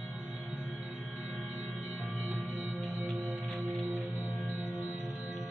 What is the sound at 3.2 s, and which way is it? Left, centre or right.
Music, right.